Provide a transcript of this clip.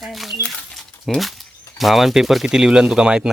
हं? मामान पेपर किती लिहिलं तुका माहीत नाही.